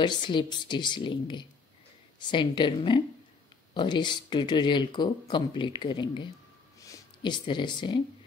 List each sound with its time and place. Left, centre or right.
0.0 s speech: centre